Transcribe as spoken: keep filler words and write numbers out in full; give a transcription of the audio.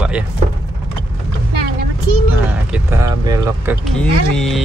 Ya. Nah, lewat sini. Nah, kita belok ke kiri.